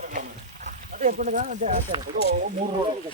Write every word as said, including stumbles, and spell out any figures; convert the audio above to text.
ಅದೇ ಹೆಬ್ಬಂಡ ಗ್ರಾಮ, ಅದೇ ಆಚಾರ. ಮೂರು ರೋಡ್.